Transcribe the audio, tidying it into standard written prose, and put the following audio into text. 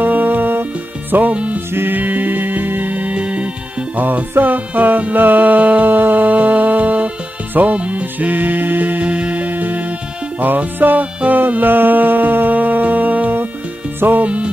ソンシ朝原ソンシ朝原ソン。